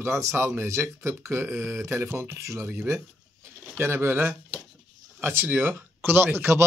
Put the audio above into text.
Buradan salmayacak. Tıpkı telefon tutucuları gibi. Gene böyle açılıyor. Kulaklık kapağı.